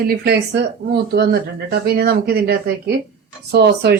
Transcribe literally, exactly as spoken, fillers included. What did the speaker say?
Chilli flakes മൂത്ത് വന്നിട്ടുണ്ട് കേട്ടോ. പിന്നെ നമുക്ക് ഇതിന്റെ അകത്തേക്ക് സോസ്.